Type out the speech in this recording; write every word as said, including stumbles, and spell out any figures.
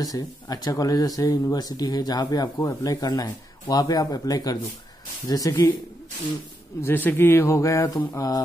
है, अच्छा कॉलेजेस है, यूनिवर्सिटी है, जहाँ पे आपको अप्लाई करना है वहाँ पे आप अप्लाई कर दो। जैसे कि जैसे कि हो गया तुम।